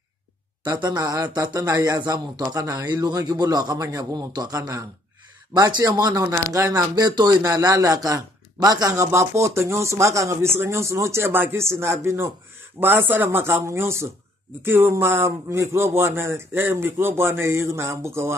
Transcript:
Tata na ye aza moto akananga, Ilunga Kibolo akamanya bo moto akananga. Batia mwana na ngai na mbeto oyo nalalaka, bakanga baporte nyonso, bakanga bisika nyonso, notia bakisi na bino, basala makambo nyonso. Microbe wana eyi na mbuka.